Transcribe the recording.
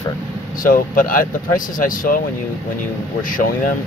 So, but the prices I saw when you were showing them.